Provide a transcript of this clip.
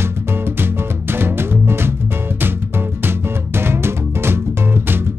(no speech)